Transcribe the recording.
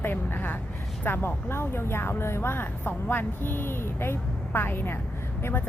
ต็มๆนะคะ จะบอกเล่ายาวๆเลยว่า 2 วันที่ได้ไปเนี่ย ไม่ว่าจะ